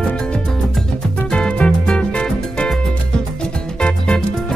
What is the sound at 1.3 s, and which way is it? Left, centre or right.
Music, centre.